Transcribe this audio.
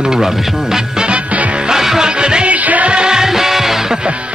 Little rubbish, aren't you? Across the nation.